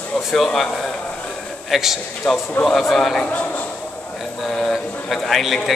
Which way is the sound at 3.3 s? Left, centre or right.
Left.